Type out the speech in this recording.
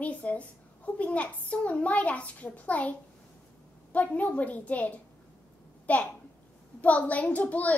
Recess, hoping that someone might ask her to play, but nobody did. Then, Belinda Blue.